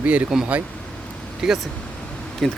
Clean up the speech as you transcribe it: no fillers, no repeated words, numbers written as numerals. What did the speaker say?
এরকম হয়, ঠিক আছে। কিন্তু।